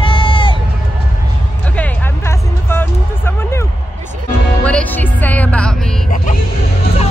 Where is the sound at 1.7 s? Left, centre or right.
Centre.